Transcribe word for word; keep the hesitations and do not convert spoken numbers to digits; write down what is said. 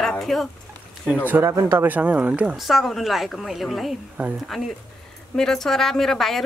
थियो। छोरा पनि तपाईँसँगै हुनुहुन्थ्यो? सघाउनु लागेको मैले उसलाई। अनि मेरो छोरा, मेरो भाइहरू।